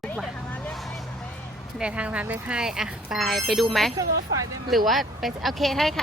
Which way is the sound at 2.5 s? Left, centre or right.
Centre.